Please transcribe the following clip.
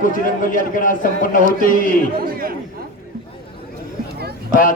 कुस्ती दंगल या ठिकाणी आज संपन्न होते.